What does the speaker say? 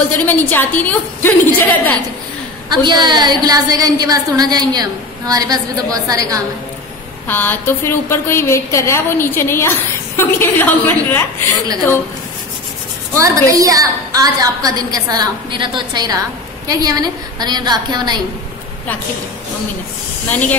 बोलते मैं नीचे आती नहीं हूँ, जो नीचे रहता है। अब ये गिलास देगा, इनके पास थोड़ा जाएंगे हम, हमारे पास भी तो बहुत सारे काम है। हाँ तो फिर ऊपर कोई वेट कर रहा है, वो नीचे नहीं आ रहा, व्लॉग बन रहा है तो। और बताइए आज आपका दिन कैसा रहा? मेरा तो अच्छा ही रहा। क्या किया मैंने? अरे राखियाँ बनाई, राखी मम्मी ने, मैंने क्या।